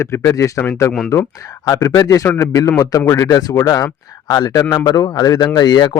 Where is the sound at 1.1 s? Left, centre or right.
Left.